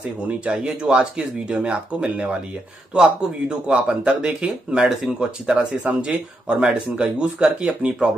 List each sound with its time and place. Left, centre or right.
0.6 s speech: centre